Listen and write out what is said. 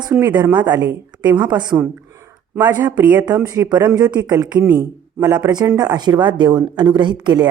मी धर्मात आले तेव्हापासून माझ्या प्रियतम श्री परमज्योती कल्कींनी मला प्रचंड आशीर्वाद देऊन अनुग्रहित केले.